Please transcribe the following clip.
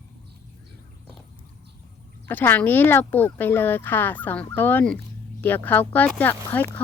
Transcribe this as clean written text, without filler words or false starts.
กระถางนี้เราปลูกไปเลยค่ะ2ต้น เดี๋ยวเขาก็จะค่